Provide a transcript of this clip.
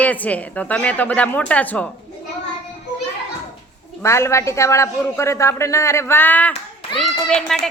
છે તો તમે તો બધા મોટા છો. બાલવાટિકા વાળા પૂરું કરે તો આપણે ના. અરે વાહ, રિંકુબેન માટે.